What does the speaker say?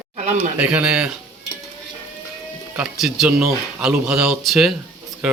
এখানে কাচ্চির জন্য আলু ভাজা হচ্ছে।